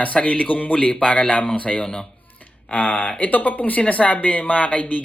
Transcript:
Sarili kong muli para lamang sa iyo, no. Ito pa pong sinasabi, mga kaibigan.